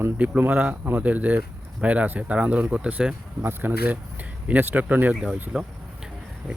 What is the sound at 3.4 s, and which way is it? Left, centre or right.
Speech, right.